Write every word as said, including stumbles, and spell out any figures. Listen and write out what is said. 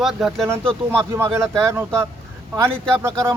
वाद घातल्यानंतर तो माफी मागायला तयार नव्हता आणि त्या प्रकारामध्ये.